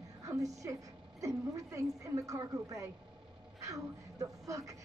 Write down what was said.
On the ship, and more things in the cargo bay. How the fuck